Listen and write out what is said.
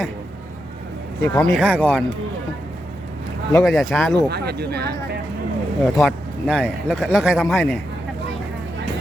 เก็บของมีค่าก่อน แล้วก็อย่าช้าลูก เออถอดได้แล้วใครทำให้เนี่ย ทำเองค่ะ